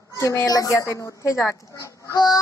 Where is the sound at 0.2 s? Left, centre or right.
Left.